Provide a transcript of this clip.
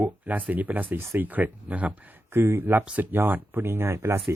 ราศีนี้เป็นราศี secret นะครับ คือลับสุดยอดพูดง่ายๆเป็นราศี